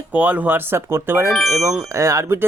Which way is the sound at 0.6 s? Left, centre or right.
Right.